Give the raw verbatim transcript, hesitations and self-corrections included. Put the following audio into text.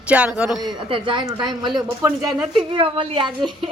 ચાર કરો. અત્યારે ચાયનો ટાઈમ મળ્યો, બપોરની ચાય નથી પીવા મળી આજે.